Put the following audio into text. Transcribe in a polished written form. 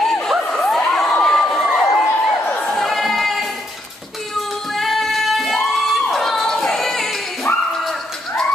Take you away from here.